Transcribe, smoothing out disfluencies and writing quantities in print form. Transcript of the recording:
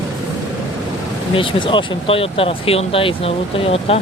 Mieliśmy z 8 Toyota, teraz Hyundai, znowu Toyota.